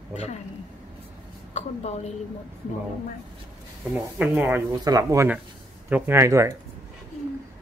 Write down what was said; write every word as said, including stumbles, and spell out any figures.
ฐานโคตรเบาเลยรีโมทเบามาก ก็เหมาะมันเหมาะอยู่สลับอ้วนอ่ะ ยกง่ายด้วย อืม